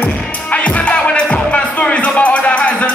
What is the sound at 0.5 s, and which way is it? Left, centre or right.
Music, left.